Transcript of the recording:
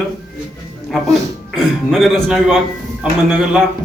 आपण नगर रचना विभाग अहमदनगरला.